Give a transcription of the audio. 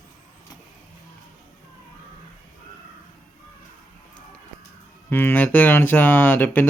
നേരത്തെ കാണിച്ച ആ അരപ്പിന്റെ.